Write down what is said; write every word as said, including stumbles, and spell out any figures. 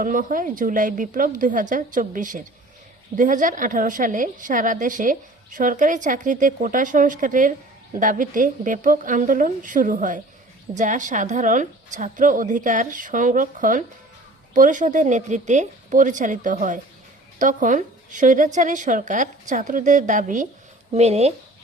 জন্ম হয় জুলাই বিপ্লব দুই হাজার চব্বিশের। দুই হাজার আঠারো সালে সারা দেশে সরকারি চাকরিতে কোটা সংস্কারের দাবিতে ব্যাপক আন্দোলন শুরু হয়, যা সাধারণ ছাত্র অধিকার সংরক্ষণ পরিষদের নেতৃত্বে পরিচালিত হয়। তখন স্বৈরাচারী সরকার ছাত্রদের দাবি মেনে।